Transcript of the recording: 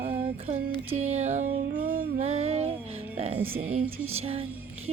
คนเดียวรู้ไหม แต่สิ่งที่ฉันคิด